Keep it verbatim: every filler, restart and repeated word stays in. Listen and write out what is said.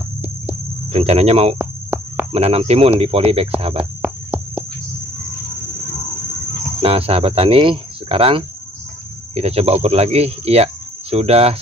Rencananya mau menanam timun di polybag sahabat. Nah sahabat tani, sekarang kita coba ukur lagi. Iya, sudah.